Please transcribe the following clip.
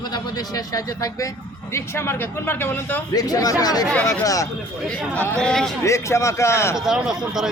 আপনাদের শেষ সাহায্য থাকবে রিক্সা মার্কা। কোন মার্কা বলুন তো? রিক্সা মার্কা, রিক্সা মার্কা, রিক্সা মার্কা।